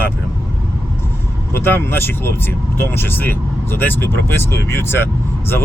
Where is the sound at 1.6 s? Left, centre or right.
Left.